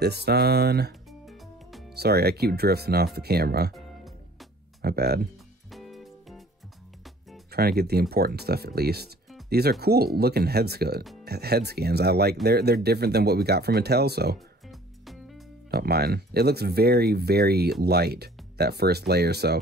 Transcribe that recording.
This on. Sorry, I keep drifting off the camera. My bad. Trying to get the important stuff at least. These are cool looking head scans. I like, they're different than what we got from Mattel, so don't mind. It looks very, very light, that first layer, so.